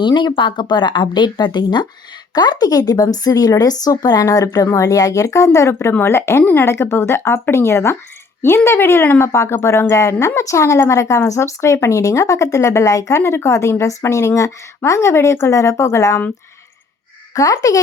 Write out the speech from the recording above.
இன்றைக்கி பார்க்க போகிற அப்டேட் பார்த்தீங்கன்னா, கார்த்திகை தீபம் சீரியலோடைய சூப்பரான ஒரு ப்ரோமோ வெளியாகி இருக்கு. அந்த ஒரு ப்ரோமோவில் என்ன நடக்க போகுது அப்படிங்கிறதான் இந்த வீடியோவில் நம்ம பார்க்க போகிறோங்க. நம்ம சேனலை மறக்காமல் சப்ஸ்கிரைப் பண்ணிடுங்க. பக்கத்தில் பெல் ஐக்கான் இருக்கும், அதையும் ப்ரெஸ் பண்ணிடுங்க. வாங்க வீடியோக்குள்ளார போகலாம். கார்த்திகை